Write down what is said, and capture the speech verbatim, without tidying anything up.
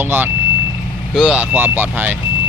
งก่อน เพื่อความปลอดภัย